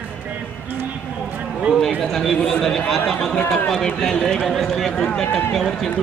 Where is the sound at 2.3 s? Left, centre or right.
Centre.